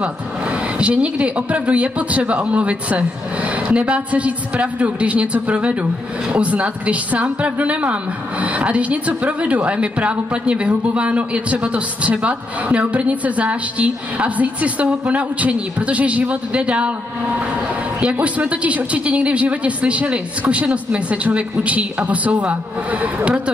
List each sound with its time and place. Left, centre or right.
0.0 s a man's voice: right